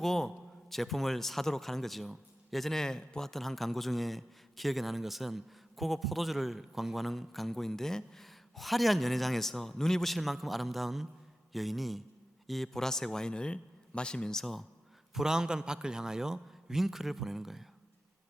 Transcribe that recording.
제품을 사도록 하는 거죠. 예전에 보았던 한 광고 중에 기억이 나는 것은 고급 포도주를 광고하는 광고인데, 화려한 연회장에서 눈이 부실 만큼 아름다운 여인이 이 보라색 와인을 마시면서 브라운관 밖을 향하여 윙크를 보내는 거예요.